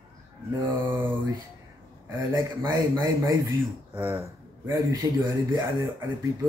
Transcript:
No, it's like my view. Well, you said you are other people.